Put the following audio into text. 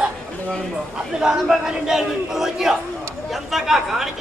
അന്ന് കാണുമ്പോ അങ്ങനെ ഉണ്ടായിരുന്നു. ഇപ്പൊ നോക്കിയോ എന്തൊക്കെ കാണിച്ചു.